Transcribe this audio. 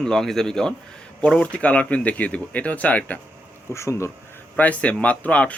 Long hijabi gown. পরবর্তী colour print দেখিয়ে দিব। এটা হচ্ছে আরেকটা খুব সুন্দর, প্রাইস সেম মাত্র 800।